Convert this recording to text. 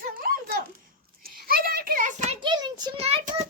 Tamam. Hadi arkadaşlar, gelin çimlerde.